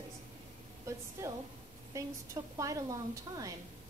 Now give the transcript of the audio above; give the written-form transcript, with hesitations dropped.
But still, things took quite a long time.